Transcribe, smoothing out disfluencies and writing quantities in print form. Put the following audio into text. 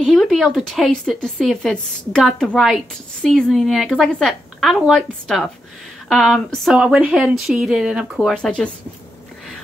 He would be able to taste it to see if it's got the right seasoning in it. Because like I said, I don't like the stuff. So I went ahead and cheated, and of course I